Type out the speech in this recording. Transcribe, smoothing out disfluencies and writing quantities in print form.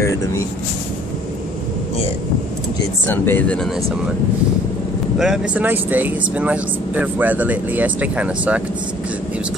To me. Yeah, Jade's sunbathing in there somewhere. But it's a nice day. It's been a nice bit of weather lately. Yesterday kind of sucked because it was.